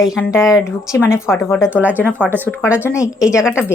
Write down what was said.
এইখানটা ঢুকছি মানে ফটো ফটো তোলার জন্য, ফটো শ্যুট করার জন্য এই জায়গাটা।